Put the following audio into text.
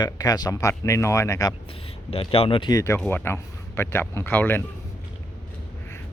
แค่สัมผัสน้อยๆนะครับ เดี๋ยวเจ้าหน้าที่จะหวดเอาไปจับของเขาเล่น